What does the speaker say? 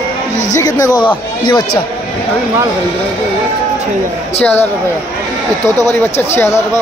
ये कितने का होगा ये बच्चा? अभी माल खरीद रहे हैं 6000 रुपये का। ये तोतापरी बच्चा 6000 रुपये।